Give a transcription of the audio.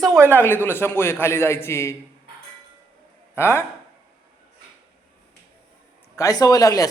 सवय लागली तुला शंभू हे खाली जायची? हा, काय सवय लागली?